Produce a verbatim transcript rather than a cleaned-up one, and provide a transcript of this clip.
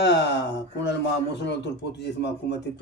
కుండలు మా ముసలి పొత్తు చేసి మా కుమ్మ.